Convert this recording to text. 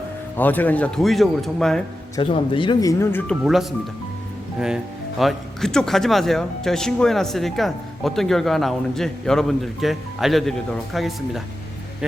제가 진짜 도의적으로 정말 죄송합니다. 이런 게 있는 줄도 몰랐습니다. 예. 그쪽 가지 마세요. 제가 신고해 놨으니까 어떤 결과가 나오는지 여러분들께 알려드리도록 하겠습니다. 예.